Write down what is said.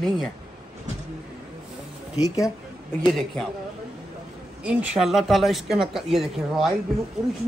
नहीं है, ठीक है। ये देखें आप, इंशाअल्लाह ताला इसके मैं ये देखें रॉयल ब्लू।